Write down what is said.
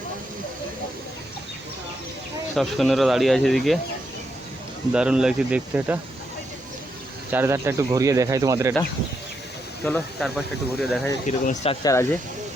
সব সৈন্যরা দাঁড়িয়ে আছে এদিকে, দারুণ লাগছে দেখতে। এটা চারিধারটা একটু ঘুরিয়ে দেখাই তোমাদের এটা। চলো চারপাশটা একটু ঘুরিয়ে দেখাই কীরকম স্ট্রাকচার আছে।